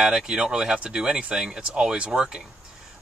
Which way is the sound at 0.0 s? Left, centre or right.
Centre.